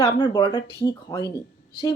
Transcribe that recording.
আপনার বলাটা ঠিক হয়নি। সেই।